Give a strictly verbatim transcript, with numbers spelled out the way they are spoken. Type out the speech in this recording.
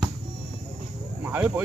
Más.